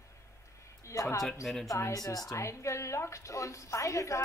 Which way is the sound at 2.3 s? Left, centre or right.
Left.